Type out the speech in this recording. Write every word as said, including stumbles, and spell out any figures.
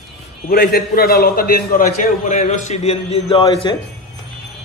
উপরে এই সেট পুরোটা লতা ডিজাইন করা হয়েছে, উপরে রশ্মি ডিজাইন দিয়ে দেওয়া হয়েছে।